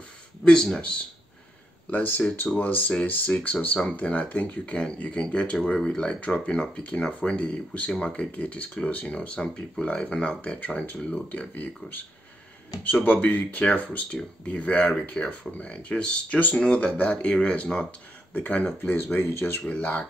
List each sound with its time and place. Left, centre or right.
0.5 s speech: centre
1.9 s speech: left
19.2 s speech: left
19.7 s speech: left